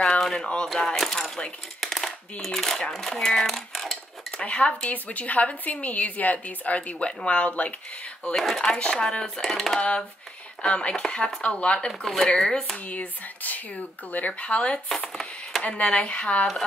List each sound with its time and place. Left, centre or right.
0.2 s speech: centre
1.8 s a sound: centre
2.4 s speech: centre
4.4 s a woman's voice: left
9.8 s a woman's voice: left
11.9 s speech: centre
12.7 s a woman's voice: left